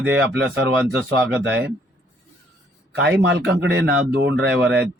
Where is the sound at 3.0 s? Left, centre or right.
Right.